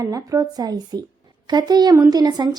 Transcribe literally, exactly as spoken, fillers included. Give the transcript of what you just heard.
ಪ್ರೋತ್ಸಾಹಿಸಿ. ಕಥೆಯ ಮುಂದಿನ ಸಂಚಿಕೆ.